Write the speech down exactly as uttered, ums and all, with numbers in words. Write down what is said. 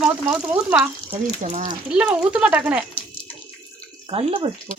ஊத்துமா ஊத்துமா ஊத்துமா. கறிச்சமா? இல்லைம்மா, ஊத்துமா டக்குன்னு. கடல பருப்பு.